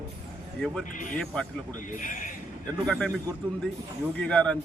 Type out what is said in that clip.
ఎవరికి ఏ పార్టీలో కూడా లేదు. ఎందుకంటే మీకు గుర్తుంది, యోగి గారు.